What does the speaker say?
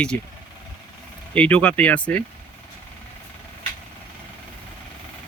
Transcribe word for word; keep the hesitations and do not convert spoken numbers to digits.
এই যে এই ডোকাতেই আছে।